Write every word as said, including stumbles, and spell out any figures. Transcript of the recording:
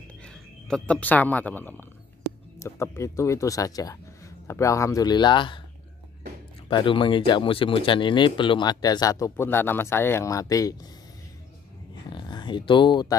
Tetap sama teman-teman, tetap itu itu saja. Tapi alhamdulillah baru menginjak musim hujan ini belum ada satupun tanaman saya yang mati. Nah, itu.